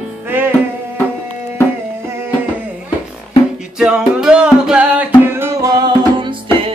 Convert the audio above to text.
Face. You don't look like you once did.